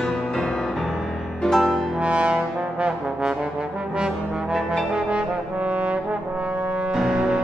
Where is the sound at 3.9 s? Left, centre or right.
Centre.